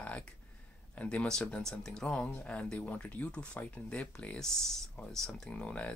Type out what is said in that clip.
And they must have done something wrong, and they wanted you to fight in their place, or something known as.